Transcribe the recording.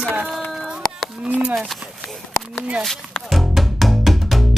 Mwah. Mwah.